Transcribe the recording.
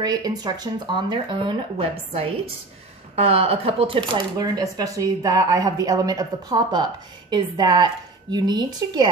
Instructions on their own website. A couple tips I learned, especially that I have the element of the pop-up, is that you need to get